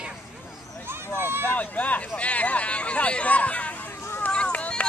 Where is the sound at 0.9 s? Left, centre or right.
Right.